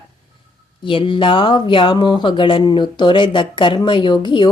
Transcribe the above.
ಎಲ್ಲ ವ್ಯಾಮೋಹಗಳನ್ನು ತೊರೆದ ಕರ್ಮಯೋಗಿಯು.